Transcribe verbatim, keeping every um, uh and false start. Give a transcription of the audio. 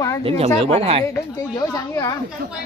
Điểm cho Hồng Ngự bốn hai. Đứng chi giữa sân chứ hả?